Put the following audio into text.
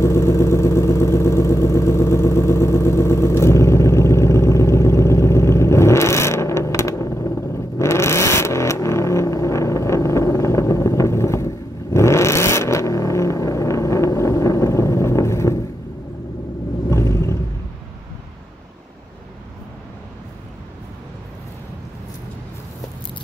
(no speech)